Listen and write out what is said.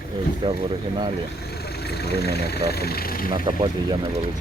Вся в оригіналі з двойним окрасом. На капоті є невеличкий.